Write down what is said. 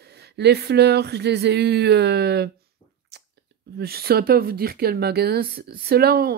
Les fleurs, je les ai eues, je ne saurais pas vous dire quel magasin. Ceux-là,